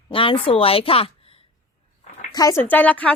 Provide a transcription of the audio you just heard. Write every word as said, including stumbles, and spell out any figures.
งานสวยค่ะ ใครสนใจราคา